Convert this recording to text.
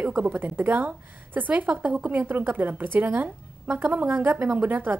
Kabupaten Tegal, sesuai fakta hukum yang terungkap dalam persidangan, Mahkamah menganggap memang benar telah